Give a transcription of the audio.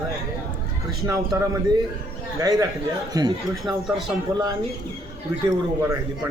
कृष्ण अवतारामध्ये गाय राखल्या आणि कृष्ण अवतार संपला आणि विटेवर उभा राहिली. पण.